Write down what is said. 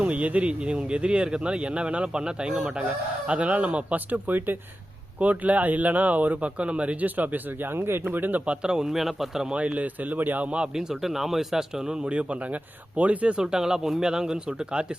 உங்கள் எதிரி, இது உங்கள் எதிரியாக இருக்கிறதுனால என்ன வேணாலும் பண்ணால் தயங்க மாட்டாங்க. அதனால் நம்ம ஃபஸ்ட்டு போயிட்டு கோர்ட்டில் இல்லைனா ஒரு பக்கம் நம்ம ரிஜிஸ்டர் ஆஃபீஸ் இருக்கு, அங்கே எட்டுன்னு போயிட்டு இந்த பத்திரம் உண்மையான பத்திரமா இல்லை செல்லுபடி ஆகுமா அப்படின்னு சொல்லிட்டு நாம விசாரிச்சுட்டு வரணும்னு முடிவு பண்ணுறாங்க. போலீஸே சொல்லிட்டாங்களா அப்போ உண்மையாதாங்கன்னு சொல்லிட்டு கார்த்தி.